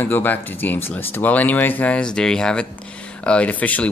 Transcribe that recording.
Go back to the games list. Well, anyways, guys, there you have it. It officially